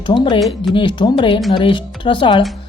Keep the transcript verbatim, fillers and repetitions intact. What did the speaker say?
Thombare, Dinesh Thombare, Naresh Rasal.